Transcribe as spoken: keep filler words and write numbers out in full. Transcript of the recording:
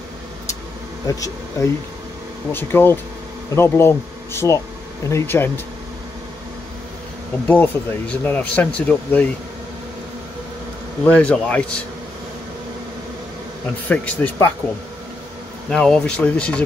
A, a what's it called? An oblong slot in each end on both of these, and then I've centered up the laser light and fixed this back one. Now obviously this is a